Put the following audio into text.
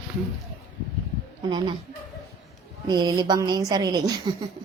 Wala na. Nililibang na yung sarili niya.